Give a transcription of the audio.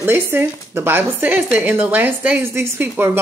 Listen, the Bible says that in the last days, these people are